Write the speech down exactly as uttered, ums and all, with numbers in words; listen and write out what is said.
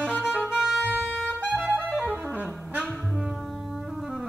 (no speech)